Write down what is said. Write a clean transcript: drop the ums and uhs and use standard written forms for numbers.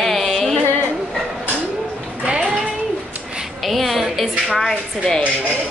And it's Pride today.